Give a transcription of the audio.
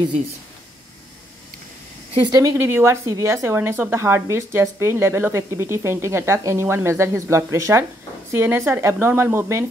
Disease. Systemic reviewer, CVS, awareness of the heartbeats, chest pain, level of activity, fainting attack, anyone measure his blood pressure. CNS are abnormal movement,